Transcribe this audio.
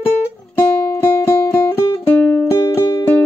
(no speech)